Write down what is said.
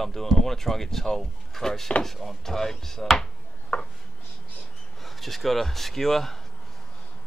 I'm doing, I want to try and get this whole process on tape, so I've just got a skewer.